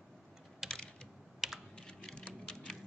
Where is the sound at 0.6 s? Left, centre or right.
Centre.